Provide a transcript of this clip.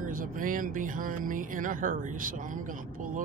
There's a van behind me in a hurry, so I'm going to pull